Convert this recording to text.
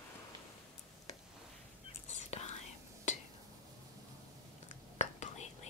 It's time to completely.